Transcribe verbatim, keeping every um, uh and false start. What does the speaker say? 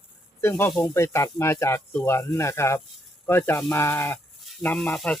ซึ่งพ่อพงไปตัดมาจากสวนนะครับ ก็จะมานำมาผ